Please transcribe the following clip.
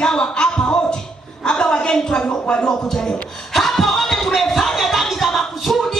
Hawa hapa wote, hapa wageni tu waliokuja leo hapa, wote tumefanya dhambi za makusudi.